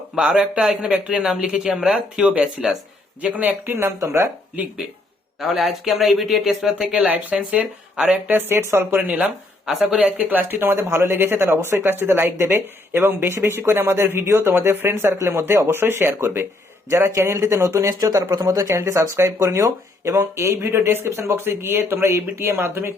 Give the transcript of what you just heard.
বা আরো একটা এখানে ব্যাকটেরিয়ার নাম লিখেছি আমরা থিওব্যাসিলাস। যে কোনো একটির নাম তোমরা লিখবে। তাহলে আজকে আমরা ABTA test paper থেকে লাইফ সায়েন্সের আরো একটা সেট সলভ করে নিলাম। আশা করি আজকে ক্লাসটি তোমাদের ভালো লেগেছে। তাহলে অবশ্যই ক্লাসটিতে লাইক দেবে এবং বেশি বেশি করে আমাদের ভিডিও তোমাদের ফ্রেন্ড সার্কেলের মধ্যে অবশ্যই শেয়ার করবে। যারা চ্যানেলটিতে নতুন এসছো, তারা প্রথমত চ্যানেলটি সাবস্ক্রাইব করে নিও এবং এই ভিডিও ডেসক্রিপশন বক্সে গিয়ে তোমরা এবিটিএ মাধ্যমিক।